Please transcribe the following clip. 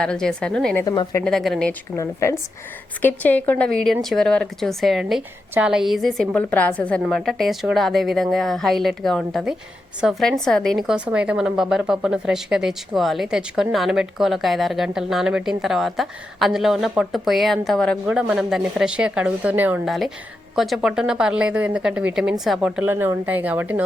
చేశాను. నేనైతే మా ఫ్రెండ్ దగ్గర నేర్చుకున్నాను ఫ్రెండ్స్. స్కిప్ చేయకుండా వీడియోని చివరి వరకు చూసేయండి. చాలా easy simple process అనమాట. టేస్ట్ కూడా అదే విధంగా హైలైట్గా ఉంటుంది. సో ఫ్రెండ్స్, దీనికోసం అయితే మనం బొబ్బరి పప్పును ఫ్రెష్గా తెచ్చుకోవాలి. తెచ్చుకొని నానబెట్టుకోవాలి. ఒక 5-6 గంటలు నానబెట్టిన తర్వాత అందులో ఉన్న పొట్టు పోయేంత వరకు కూడా మనం దాన్ని ఫ్రెష్గా కడుగుతూనే ఉండాలి. కొంచెం పొట్టున్న పర్లేదు, ఎందుకంటే విటమిన్స్ ఆ పొట్టులోనే ఉంటాయి కాబట్టి.